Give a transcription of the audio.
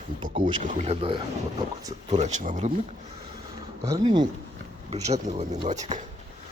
В упаковочках виглядає отак. Це Туреччина виробник. Гарнюній бюджетний ламінатик.